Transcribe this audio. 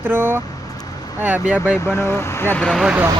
મિત્રો, આ બે ભાઈ બનો યાદ વઢવા.